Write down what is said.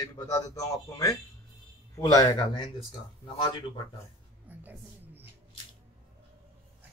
ये भी बता देता हूँ आपको मैं। फुल आएगा लेंथ इसका, नमाजी दुपट्टा है।